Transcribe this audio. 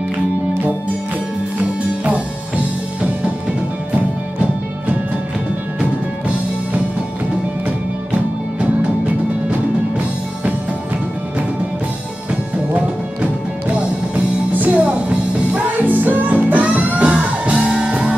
1, 2, 3. So 1, 1, 2, make some noise!